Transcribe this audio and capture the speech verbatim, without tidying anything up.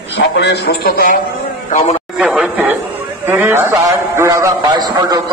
সকলের সুস্থতা কামনা হইতে তিরিশ চার দুই হাজার বাইশ পর্যন্ত।